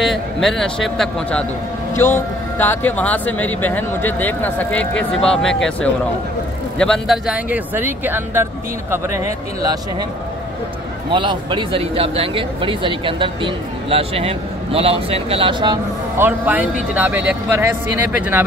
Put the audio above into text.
मेरे नशेब तक पहुंचा दूँ। क्यों? ताकि वहाँ से मेरी बहन मुझे देख ना सके कि ज़िबा मैं कैसे हो रहा हूँ। जब अंदर जाएंगे, ज़री के अंदर तीन कब्रें हैं, तीन लाशें हैं। मौला बड़ी ज़री जब जाएंगे, बड़ी ज़री के अंदर तीन लाशें हैं। मौला हुसैन का लाशा और पाइंती जनाब अली अकबर है, सीने पे जनाब।